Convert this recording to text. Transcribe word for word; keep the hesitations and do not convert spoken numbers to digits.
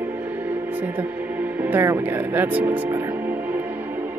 See the, there we go. That looks better.